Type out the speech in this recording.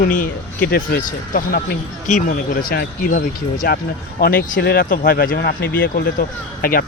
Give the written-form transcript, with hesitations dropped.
উনি কেটে ফেলেছে, তখন আপনি কি মনে করেছেন আর কীভাবে কী হয়েছে? আপনার অনেক ছেলেরা তো ভয় পায়, যেমন আপনি বিয়ে করলে তো আগে।